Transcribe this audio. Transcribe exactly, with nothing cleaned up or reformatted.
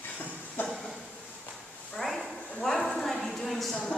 Right? Why wouldn't I be doing something?